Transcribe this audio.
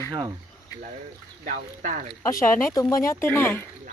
Ở sở này tụi bao nhiêu từ này.